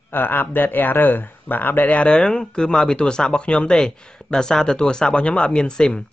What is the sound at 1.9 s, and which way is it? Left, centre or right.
Speech, left.